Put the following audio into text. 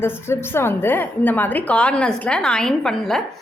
இந்த ஸ்ட்ரிப்ஸை வந்து இந்த மாதிரி கார்னர்ஸில் நான் அயன் பண்ணல.